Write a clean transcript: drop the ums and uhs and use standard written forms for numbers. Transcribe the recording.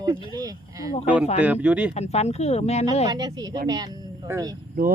โดนอยู่ดิ โดนเติบอยู่ดิ คันฝันคือแม่นเลย ฝันจังซี่คือแม่นโดนดิ โด